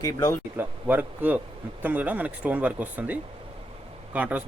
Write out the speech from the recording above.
ఈ బ్లౌజ్ ఇట్లా వర్క్ మొత్తం కూడా మనకి స్టోన్ వర్క్ వస్తుంది. కాంట్రాస్ట్.